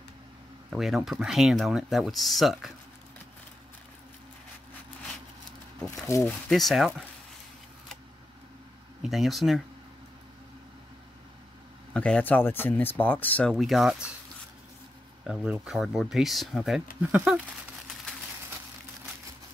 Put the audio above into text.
That way I don't put my hand on it. That would suck. We'll pull this out. Anything else in there? Okay, that's all that's in this box. So we got a little cardboard piece. Okay.